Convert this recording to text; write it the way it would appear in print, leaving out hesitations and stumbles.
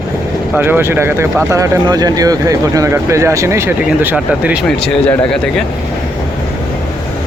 পাশাপাশি ঢাকা থেকে পাতারহাটের নৌযানটিও এই পর্যন্ত ঘাট প্লেজে আসেনি, সেটি কিন্তু 7টা 30 মিনিট ছেড়ে যায় ঢাকা থেকে।